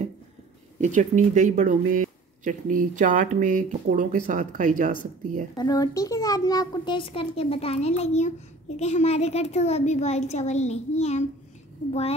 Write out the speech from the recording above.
ये चटनी दही बड़ों में, चटनी चाट में, पकौड़ों के साथ खाई जा सकती है। रोटी के साथ मैं आपको टेस्ट करके बताने लगी हूँ, क्योंकि हमारे घर तो अभी बॉयल चावल नहीं है। बॉयल।